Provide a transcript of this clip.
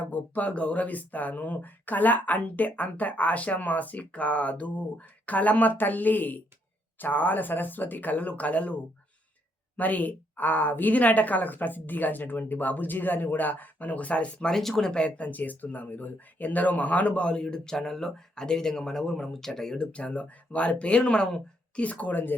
గొప్ప గౌరవిస్తాను. కళ అంటే అంత ఆషామాషి కాదు. కలమ్మ తల్లి చాలా సరస్వతి కళలు. మరి ఆ వీధి నాటకాలకు ప్రసిద్ధిగాంచినటువంటి బాబూజీ గారిని కూడా మనం ఒకసారి స్మరించుకునే ప్రయత్నం చేస్తున్నాం ఈరోజు. ఎందరో మహానుభావులు యూట్యూబ్ ఛానల్లో, అదేవిధంగా మన ఊరు మన ముచ్చట యూట్యూబ్ ఛానల్లో వారి పేరును మనము తీసుకోవడం జరిగింది.